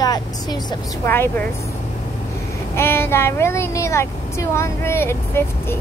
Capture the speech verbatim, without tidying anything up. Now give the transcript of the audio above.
Got two subscribers, and I really need like two hundred fifty.